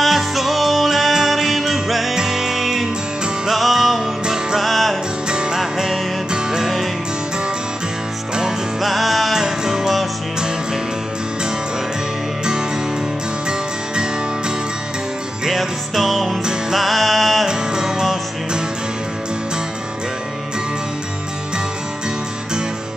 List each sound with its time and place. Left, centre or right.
0.0 s music: centre
5.3 s music: right
5.6 s music: centre
8.8 s music: centre
9.4 s music: centre
15.4 s music: centre
17.5 s music: right